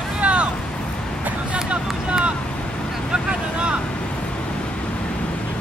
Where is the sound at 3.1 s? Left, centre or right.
Centre.